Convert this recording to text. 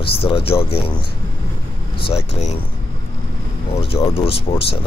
इस तरह jogging, cycling और जो आउटडोर स्पोर्ट्स है।